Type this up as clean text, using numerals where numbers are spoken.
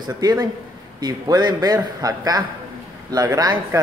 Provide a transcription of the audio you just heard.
Se tienen y pueden ver acá la gran